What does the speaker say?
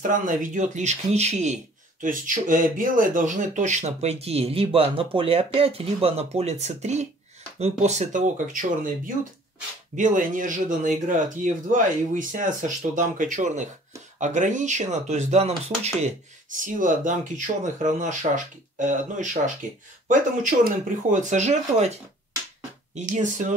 Странно, ведет лишь к ничьей. То есть белые должны точно пойти либо на поле а5, либо на поле c3. Ну и после того, как черные бьют, белые неожиданно играют ef2, и выясняется, что дамка черных ограничена. То есть в данном случае сила дамки черных равна шашке, одной шашке. Поэтому черным приходится жертвовать единственную.